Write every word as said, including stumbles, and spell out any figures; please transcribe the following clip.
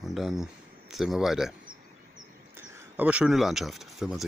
Und dann sehen wir weiter. Aber schöne Landschaft, wenn man sich